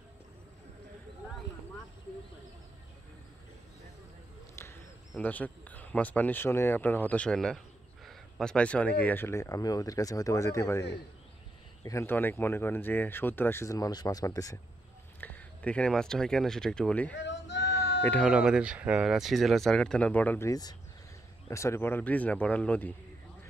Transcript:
দর্শক, মাছ পানি শুনে আপনারা হতাশ হয় না, মাছ পাইছে অনেকেই। আসলে আমি ওদের কাছে হয়তো বা যেতে পারিনি। এখানে তো অনেক মনে করেন যে 70-80 জন মানুষ মাছ মারতেছে। তো এখানে মাছটা হয় কেন সেটা একটু বলি। এটা হলো আমাদের রাজশাহী জেলার চারঘাট থানার Boral bridge, sorry Boral bridge না, বড়াল নদী।